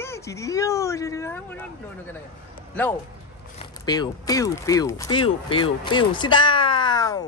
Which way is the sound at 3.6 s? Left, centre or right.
Centre.